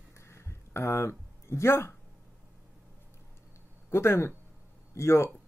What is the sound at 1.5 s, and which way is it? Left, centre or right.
Speech, left.